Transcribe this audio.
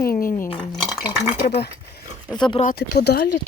Ні, ні, ні, ні. Так, мені треба забрати подалі.